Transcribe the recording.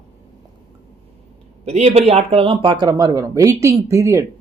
பெரிய பெரிய ஆட்களெல்லாம் பார்க்குற மாதிரி வரும். Waiting period.